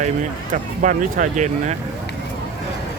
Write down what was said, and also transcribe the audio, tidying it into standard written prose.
กับบ้านวิชาเย็นนะ